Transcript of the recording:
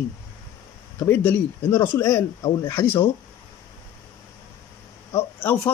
طب إيه الدليل؟ ان الرسول قال، أو الحديث اهو، أو.